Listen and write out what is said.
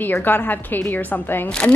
Or Gotta Have Katie or something. And